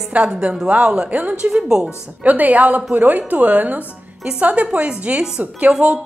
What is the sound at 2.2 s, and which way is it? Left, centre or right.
A woman's voice, right.